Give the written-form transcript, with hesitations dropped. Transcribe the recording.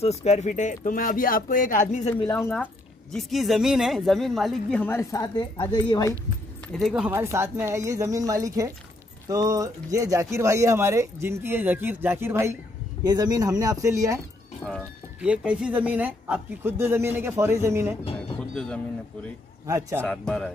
Square feet है। तो मैं अभी आपको एक आदमी से मिलाऊंगा जिसकी ज़मीन है, ज़मीन मालिक भी हमारे साथ है। आ जाइए भाई, ये देखो हमारे साथ में है, ये ज़मीन मालिक है। तो ये जाकिर भाई है हमारे, जिनकी ये जाकिर भाई, ये ज़मीन हमने आपसे लिया है। हाँ। ये कैसी ज़मीन है आपकी? खुद ज़मीन है कि फॉरेस्ट ज़मीन है? नहीं, खुद ज़मीन है पूरी। अच्छा। 7 बार है।